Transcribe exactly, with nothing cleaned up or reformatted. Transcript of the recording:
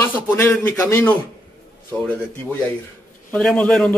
Vas a poner en mi camino, sobre de ti voy a ir. Podríamos ver un